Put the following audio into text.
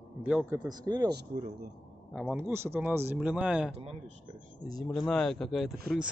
Белка это squirrel? Squirrel, да. А мангуст это у нас земляная. Это мангуст, скорее всего. Земляная какая-то крыса.